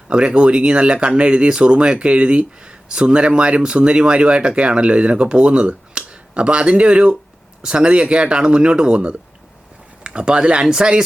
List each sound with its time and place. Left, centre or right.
0.1 s speech: centre